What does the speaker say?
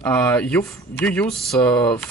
You use